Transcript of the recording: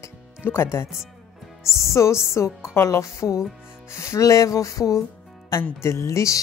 Look at that. So, so colorful, flavorful, and delicious.